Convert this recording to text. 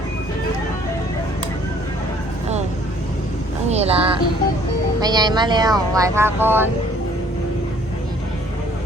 เออ ตรงนี้ละ แม่ใหญ่มาแล้วไหว้พระก่อน